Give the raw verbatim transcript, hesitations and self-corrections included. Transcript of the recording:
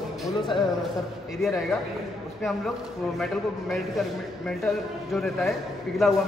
होलो sir area रहेगा, उसमें हम लोग मेटल को मेल्ट कर, मेटल जो रहता है पिघला हुआ।